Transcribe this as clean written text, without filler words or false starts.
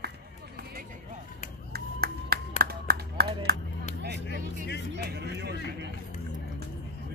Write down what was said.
Hey.